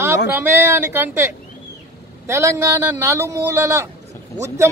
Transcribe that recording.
నా ప్రమేయానికంటే తెలంగాణ నలుమూలల ఉద్యమ.